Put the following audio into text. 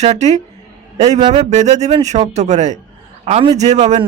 নকশাটি এইভাবে বেঁধে দিবেন শক্ত করে। আমি যেভাবে।